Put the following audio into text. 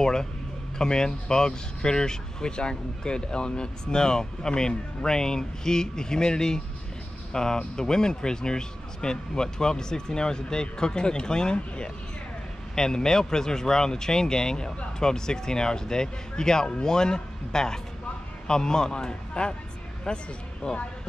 Florida, come in, bugs, critters. Which aren't good elements. No, I mean, rain, heat, the humidity. The women prisoners spent, what, 12 to 16 hours a day cooking and cleaning? Yeah. And the male prisoners were out on the chain gang, 12 to 16 hours a day. You got one bath a month. That's just, oh.